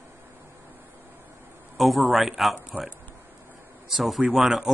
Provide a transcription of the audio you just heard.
Overwrite output. So if we want to